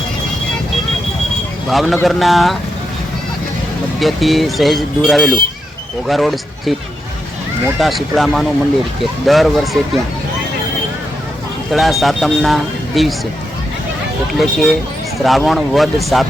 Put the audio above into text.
ભાવનગરના મધ્યથી સહેજ દૂર આવેલું ઘોઘા રોડ સ્થિત મોટા શીતળામાનું મંદિર કે દર વર્ષે ત્યાં શીતળા સાતમના દિવસે, એટલે કે શ્રાવણ વદ સાતમ.